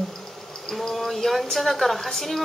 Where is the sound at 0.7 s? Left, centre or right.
Centre.